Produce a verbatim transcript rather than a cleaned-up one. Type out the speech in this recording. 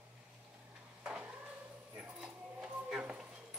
Yes. Here.